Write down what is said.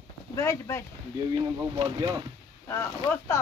بله، بله. بیا بینم بابا، بیا. وستا.